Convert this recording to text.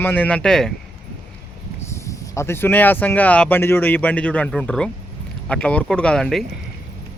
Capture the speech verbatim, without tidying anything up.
మంది ఏంటంటే అతి సునాయాసంగా ఆ బండి చూడు, ఈ బండి చూడు అంటుంటారు. అట్లా వర్కౌట్ కాదండి.